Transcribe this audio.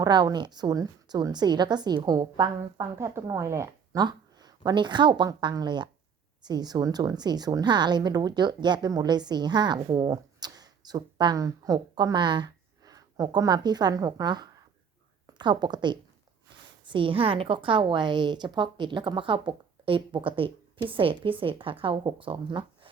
เราเนี่ย004แล้วก็4โหปังปังแทบทุกหน่วยเลยอะเนาะ วันนี้เข้าปังปังเลยอะ400405อะไรไม่รู้เยอะแยะไปหมดเลย45โอ้โห สุดปัง6ก็มา6ก็มาพี่ฟัน6เนาะ เข้าปกติ45นี่ก็เข้าไว้เฉพาะกิจแล้วก็มาเข้าปกติพิเศษพิเศษค่ะเข้า62เนาะ